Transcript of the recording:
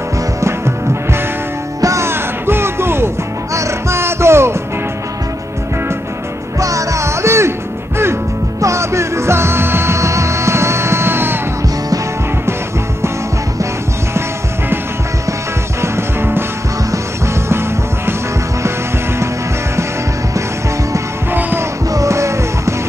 Tá tudo armado para ali imobilizar. Controle.